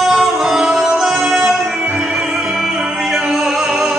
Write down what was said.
Hallelujah.